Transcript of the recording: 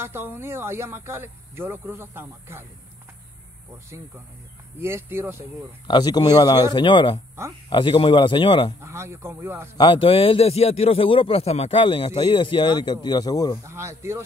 A Estados Unidos, ahí a McAllen, yo lo cruzo hasta McAllen. Por 5, me dijo. Y es tiro seguro. Así como iba la señora. ¿Ah? Así como iba la señora. Ajá, y como iba la señora. Ah, entonces él decía tiro seguro, pero hasta McAllen, hasta ahí decía él que tiro seguro. Ajá, el tiro.